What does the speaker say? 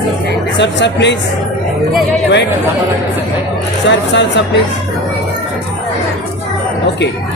Sir, sir, please. Wait. Sir, sir, sir, please. Okay.